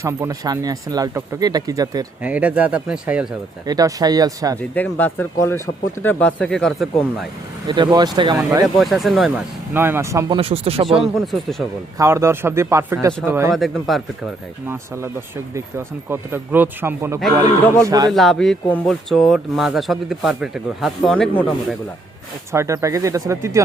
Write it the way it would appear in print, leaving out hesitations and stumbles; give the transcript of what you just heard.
সম্পূর্ণ সার নিয়ে আসছেন লাল টকটকে, এটা কি জাতের? হ্যাঁ, এটা জাত আপনার সাইয়াল সার বাচ্চা। এটাও সাইয়াল সার। জি, দেখেন বাচ্চার কলের সব প্রতিটা বাচ্চাকে কারো কম নাই। এটার বয়সটা কেমন ভাই? এটা বয়স আছে 9 মাস। 9 মাস, সম্পূর্ণ সুস্থ সবল। সম্পূর্ণ সুস্থ সবল। খাবার দাবার সব দিয়ে পারফেক্ট আছে তো ভাই? খাবার একদম পারফেক্ট খাবার খাই। মাশাআল্লাহ, দর্শক দেখতে পাচ্ছেন কতটা গ্রোথ সম্পূর্ণ, একদম ডবল বডি, লাভি, কম্বল, চোট, মাজা সব দিক দিয়ে পারফেক্ট। হাত পা অনেক মোটা মোটা এগুলা। 6টার প্যাকেজ, এটা ছিল তৃতীয়।